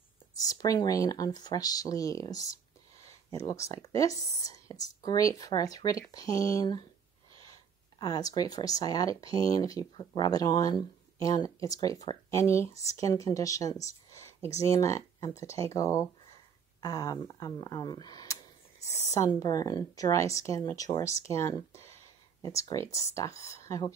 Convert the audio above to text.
Spring rain on fresh leaves. It looks like this. It's great for arthritic pain. It's great for sciatic pain if you rub it on. And it's great for any skin conditions, eczema, impetigo, sunburn, dry skin, mature skin. It's great stuff. I hope